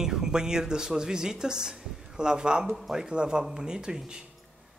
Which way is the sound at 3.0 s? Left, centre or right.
Centre.